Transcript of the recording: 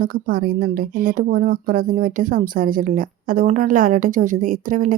എന്നൊക്കെ പറയുന്നുണ്ട്. എന്നിട്ട് പോലും അക്ബർ അതിനെ പറ്റി സംസാരിച്ചിട്ടില്ല. അതുകൊണ്ടാണ് ലാലേട്ടൻ ചോദിച്ചത്, ഇത്ര വലിയ